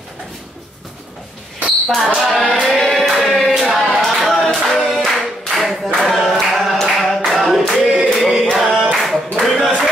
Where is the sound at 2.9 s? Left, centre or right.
Centre.